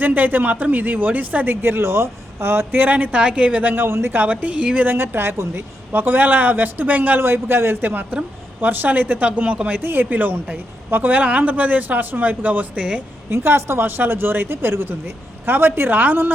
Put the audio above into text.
Present అయితే మాత్రం ఇది ఒడిస్సా దగ్గరలో తీరాన్ని తాకే విధంగా ఉంది కాబట్టి ఈ విధంగా ట్రాక్ ఉంది. ఒకవేళ వెస్ట్ బెంగాల్ వైపుగా వెళ్తే మాత్రం వర్షాలు అయితే తగ్గుముఖం అయితే ఏపీలో ఉంటాయి. ఒకవేళ ఆంధ్రప్రదేశ్ రాష్ట్రం వైపుగా వస్తే ఇంకాస్త వర్షాల జోరైతే పెరుగుతుంది. కాబట్టి రానున్న